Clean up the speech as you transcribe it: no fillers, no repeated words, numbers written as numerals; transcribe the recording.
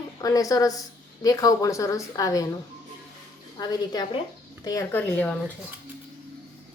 અને સરસ દેખાવ પણ સરસ આવે એનો. આવી રીતે આપણે તૈયાર કરી લેવાનું છે.